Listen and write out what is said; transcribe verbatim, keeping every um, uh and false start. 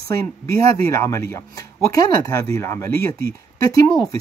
بهذه العملية. وكانت هذه العملية تتم في.